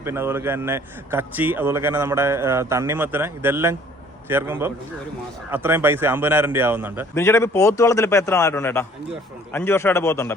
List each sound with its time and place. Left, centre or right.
0.0 s a man's voice: centre
7.1 s speech: centre